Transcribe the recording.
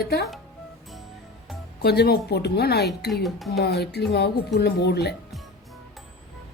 தான் கொஞ்சமாக உப்பு போட்டுங்க. நான் இட்லி மாவுக்கு உப்பு இன்னும் போடல.